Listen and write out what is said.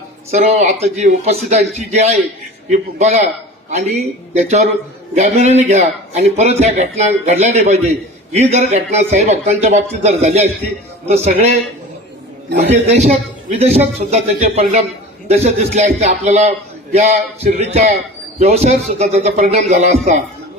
सर्व आता जी उपस्थितांची जी आहे ही बघा आणि याच्यावर गांभीर्याने घ्या आणि परत ह्या घटना घडल्या नाही पाहिजे. ही जर घटना साई भक्तांच्या बाबतीत जर झाली असती तर सगळे म्हणजे देशात विदेशात सुद्धा त्याचे परिणाम देशात दिसले असते. आपल्याला या शिर्डीच्या व्यवसायात सुद्धा त्याचा परिणाम झाला असता.